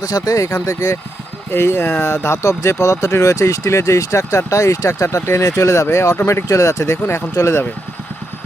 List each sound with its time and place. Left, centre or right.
0.0 s speech: left
1.5 s speech: left